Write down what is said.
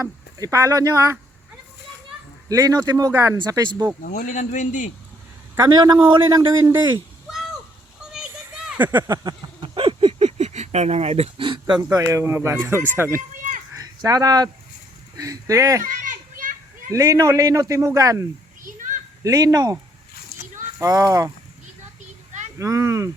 Ipalo nyo ha. Lino Timugan sa Facebook. Nanghuli ng duwende. Kami yung nanguhuli ng duwende. Wow! Oh my goodness! Ano nga idol. Tongto yung mga bata sa amin. Shout out. Sige. Lino, Lino Timugan. Lino. Oh. Lino Timugan.